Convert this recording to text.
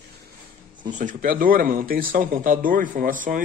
Função de copiadora, manutenção, contador, informações.